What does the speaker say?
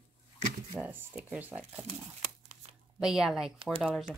The sticker's like coming off. But yeah, like $4.